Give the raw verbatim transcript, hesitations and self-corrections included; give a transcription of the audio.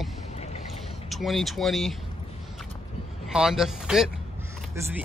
twenty twenty Honda Fit. This is the